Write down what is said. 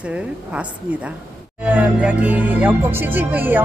봤습니다. 여기 역곡 CGV.